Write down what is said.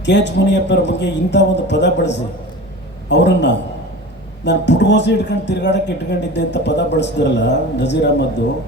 KH ಮುನಿಯಪ್ಪರ ಬಗ್ಗೆ ಇಂಥ ಒಂದು ಪದ ಬಳಸಿ ಅವರನ್ನು ನಾನು ಪುಟ್ಗೋಸಿ ಇಟ್ಕೊಂಡು ತಿರುಗಾಡಕ್ಕೆ ಇಟ್ಕೊಂಡಿದ್ದೆ ಅಂತ ಪದ ಬಳಸಿದ್ರಲ್ಲ ನಜೀರ್ ಅಹಮದ್ದು.